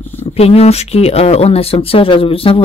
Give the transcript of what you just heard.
Pieniążki, a one są coraz, znowu.